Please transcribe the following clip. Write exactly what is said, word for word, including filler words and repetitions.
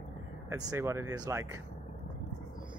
Let's see what it is like.